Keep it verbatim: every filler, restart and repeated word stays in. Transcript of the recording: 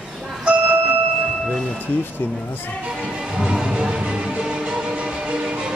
Wenn tief die Nase.